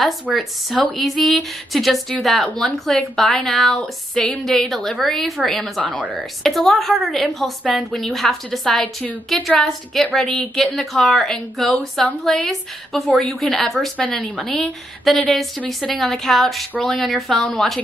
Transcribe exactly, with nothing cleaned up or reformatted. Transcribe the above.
S, where it's so easy to just do that one click buy now, same day delivery for Amazon orders. It's a lot harder to impulse spend when you have to decide to get dressed, get ready, get in the car, and go someplace before you can ever spend any money than it is to be sitting on the couch, scrolling on your phone, watching